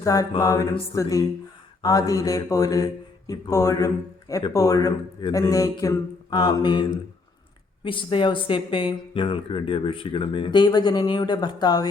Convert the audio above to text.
ആത്മാവിനും സ്തുതി, ആദിയിലെ പോലെ ഇപ്പോഴും എപ്പോഴും എന്നേക്കും. ആമേൻ. വിശുദ്ധ യൗസേപ്പേ, ഞങ്ങൾക്ക് വേണ്ടി അപേക്ഷിക്കണമേ. ദൈവജനനിയുടെ ഭർത്താവേ.